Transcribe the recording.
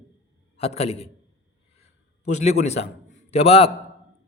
हात खाली घे. पुसली कोणी सांग. ते बघ.